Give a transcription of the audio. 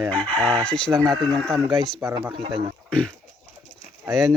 Ayan. Switch lang natin yung cam guys para makita nyo. Ayan.